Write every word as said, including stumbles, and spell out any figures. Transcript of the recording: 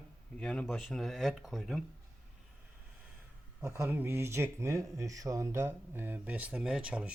Yanı başına et koydum. Bakalım yiyecek mi? E, Şu anda e, beslemeye çalışıyorum.